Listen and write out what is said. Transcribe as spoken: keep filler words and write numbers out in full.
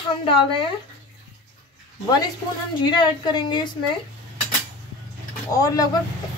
हम डाल रहे हैं वन स्पून हम जीरा ऐड करेंगे इसमें, और लगभग।